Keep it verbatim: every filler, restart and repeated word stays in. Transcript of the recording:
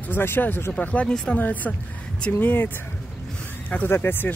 Возвращаюсь, уже прохладнее становится, темнеет. А тут опять свежий.